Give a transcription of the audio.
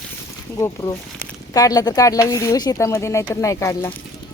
GoPro काढला तर काढला व्हिडिओ शेतामध्ये, नाही तर नाही काढला.